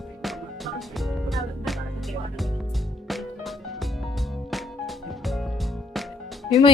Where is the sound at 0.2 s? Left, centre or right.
Centre.